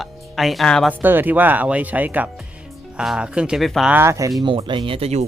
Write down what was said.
IR Blaster ที่ว่าเอาไว้ใช้กับ เครื่องใช้ไฟฟ้าแทนรีโมทอะไรอย่างเงี้ยจะอยู่